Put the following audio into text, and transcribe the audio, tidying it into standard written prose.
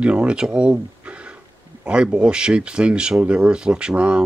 It's all eyeball-shaped things, so the Earth looks round.